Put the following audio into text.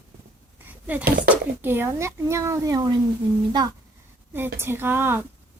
네, 다시 찍을게요. 네, 안녕하세요. 오렌지입니다. 네, 제가